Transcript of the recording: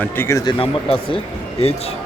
টিকিটের যে নাম্বারটা আছে H।